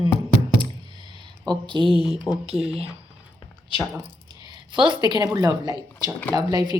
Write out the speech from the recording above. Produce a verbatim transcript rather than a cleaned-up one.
ওকে ওকে চলো ফার্স্ট দেখে নেবো লাভ লাইফ। চলো, লাভ লাইফে।